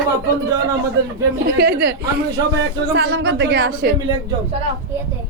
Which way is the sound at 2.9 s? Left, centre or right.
Right.